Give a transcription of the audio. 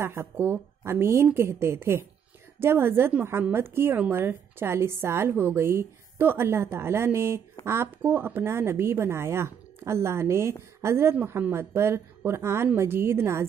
साहब को अमीन कहते थे। जब हज़रत मोहम्मद की उम्र 40 साल हो गई तो अल्लाह ताला ने आपको अपना नबी बनाया। अल्लाह ने हज़रत मोहम्मद पर कुरान मजीद नाज़िल।